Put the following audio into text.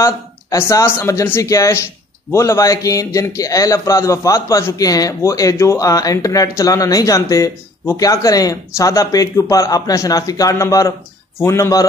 एहसास emergency cash, वो लवाहिकीन जिनके अहल अफराद वफात पा चुके हैं, वो जो इंटरनेट चलाना नहीं जानते, वो क्या करें, सादा पेज के ऊपर अपना शनाख्ती card number, phone number.